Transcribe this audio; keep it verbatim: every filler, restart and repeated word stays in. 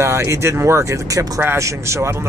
Uh, it didn't work. It kept crashing, so I don't know.